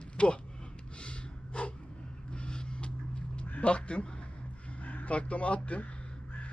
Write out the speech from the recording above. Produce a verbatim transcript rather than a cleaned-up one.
Bu. Baktım. Taklamı attım.